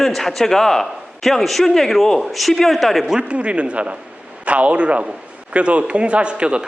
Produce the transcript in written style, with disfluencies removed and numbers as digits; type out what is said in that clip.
자체가 그냥 쉬운 얘기로 12월 달에 물 뿌리는 사람 다 얼으라고. 그래서 동사시켜서.